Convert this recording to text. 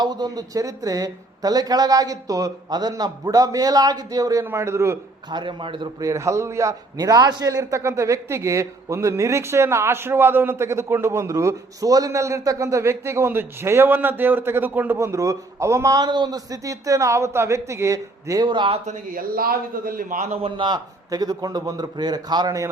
ಯಾವುದೊಂದು ಚರಿತ್ರೆ ತಲೆ ಕೆಳಗಾಗಿತ್ತು, ಅದನ್ನ ಬುಡ ಮೇಲಾಗಿ ದೇವರು ಏನು ಮಾಡಿದ್ರು? ಕಾರ್ಯ ಮಾಡಿದ್ರು ಪ್ರಿಯರೇ. ಹಲ್ಲೆಲೂಯ. ನಿರಾಶೆಯಲ್ಲಿರ್ತಕ್ಕಂಥ ವ್ಯಕ್ತಿಗೆ ಒಂದು ನಿರೀಕ್ಷೆಯನ್ನು, ಆಶೀರ್ವಾದವನ್ನು ತೆಗೆದುಕೊಂಡು ಬಂದರು. ಸೋಲಿನಲ್ಲಿರ್ತಕ್ಕಂಥ ವ್ಯಕ್ತಿಗೆ ಒಂದು ಜಯವನ್ನು ದೇವರು ತೆಗೆದುಕೊಂಡು ಬಂದರು. ಅವಮಾನದ ಒಂದು ಸ್ಥಿತಿ ಇತ್ತೇನೋ ಆವತ್ತು ಆ ವ್ಯಕ್ತಿಗೆ, ದೇವರು ಆತನಿಗೆ ಎಲ್ಲಾ ವಿಧದಲ್ಲಿ ಮಾನವನ್ನ ತೆಗೆದುಕೊಂಡು ಬಂದರು ಪ್ರಿಯರೇ. ಕಾರಣ ಏನು?